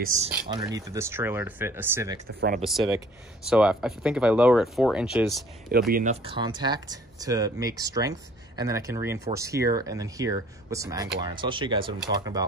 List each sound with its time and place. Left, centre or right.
0.0 s speech: right
0.7 s speech: centre
5.7 s speech: right
6.2 s speech: centre